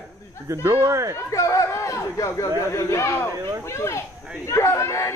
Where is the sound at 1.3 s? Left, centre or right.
Left.